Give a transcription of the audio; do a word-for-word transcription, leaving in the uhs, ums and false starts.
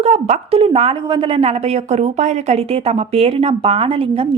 భక్తులు నాలుగు వందల నలభై ఒక్క రూపాయలు కడితే తమ పేరున బాణలింగం.